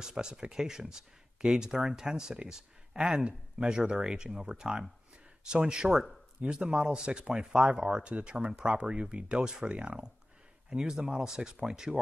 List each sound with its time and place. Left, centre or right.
0.0 s speech: centre